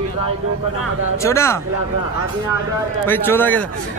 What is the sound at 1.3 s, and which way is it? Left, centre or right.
Speech, centre.